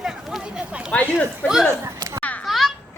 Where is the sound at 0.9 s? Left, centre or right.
Left.